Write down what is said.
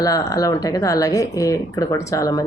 అలా ఉంటాయి కదా, అలాగే ఇక్కడ కూడా చాలా మంది.